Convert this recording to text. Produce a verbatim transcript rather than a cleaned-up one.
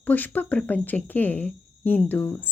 ಪುಷ್ಪ ಪ್ರಪಂಚಕ್ಕೆ ಇಂದು.